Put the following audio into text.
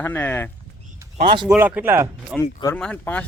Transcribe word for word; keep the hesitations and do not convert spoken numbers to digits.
અને પાંચ ગોળા કેટલા આમ ઘરમાં છે ને પાંચ.